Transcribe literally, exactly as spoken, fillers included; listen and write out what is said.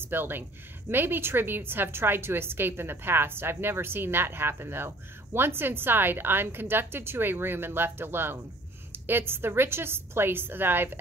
Building. Maybe tributes have tried to escape in the past. I've never seen that happen, though. Once inside, I'm conducted to a room and left alone. It's the richest place that I've